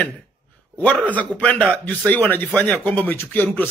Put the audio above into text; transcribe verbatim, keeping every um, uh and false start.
Watu wanaweza kupenda juu sahii wanajifanya kwamba wamechukia Ruto.